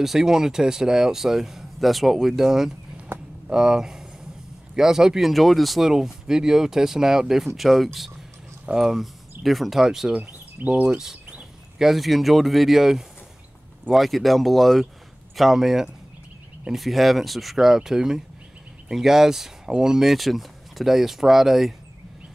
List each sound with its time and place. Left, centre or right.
0.0 s speech: centre
3.1 s a sound: right
3.4 s speech: centre
10.1 s speech: centre
11.8 s speech: centre